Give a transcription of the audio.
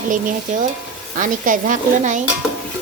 मी ह्याच्यावर आणि काय झाकलं नाही.